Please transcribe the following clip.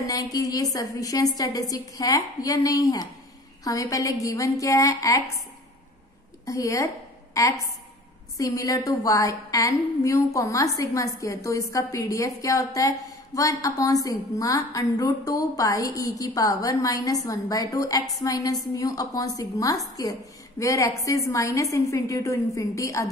है कि ये सफिशिएंट स्टैटिस्टिक है या नहीं है। हमें पहले गिवन क्या है, x, here x similar to y n mu comma sigma square, तो इसका पीडीएफ क्या होता है 1 upon sigma under 2 pi e की power -1/2 x minus mu upon sigma square, where x is minus infinity to infinity.